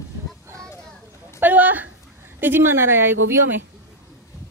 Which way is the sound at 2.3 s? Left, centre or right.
Right.